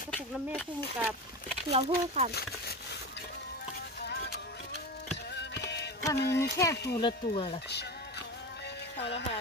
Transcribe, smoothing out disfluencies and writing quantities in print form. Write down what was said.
กระปุกน้ำแม่พุ่มกับ เราพูดกัน ทำไมมีแค่ตัวละตัวล่ะ พอแล้วค่ะ